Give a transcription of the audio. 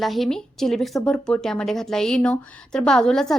आहे मी chilli flakes भरपूर, त्यामध्ये घातला इनो. तर बाजूला चालू.